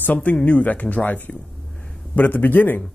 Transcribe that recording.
Something new that can drive you. But at the beginning,